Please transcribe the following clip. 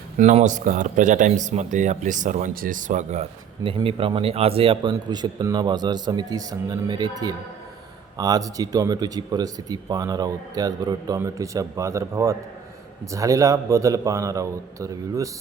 नमस्कार, प्रजा टाइम्समध्ये आपले सर्वांचे स्वागत. नेहमीप्रमाणे आजही आपण कृषी उत्पन्न बाजार समिती संगमनेर येथील आजची टोमॅटोची परिस्थिती पाहणार आहोत. त्याचबरोबर टोमॅटोच्या बाजारभावात झालेला बदल पाहणार आहोत. तर व्हिडिओ.